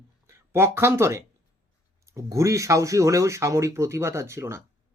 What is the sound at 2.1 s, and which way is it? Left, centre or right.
Speech, right.